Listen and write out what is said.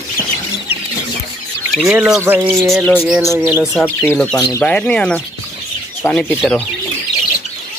ये लो भाई, ये लो, ये लो, ये लो, सब पी लो पानी। बाहर नहीं आना, पानी पीते रहो।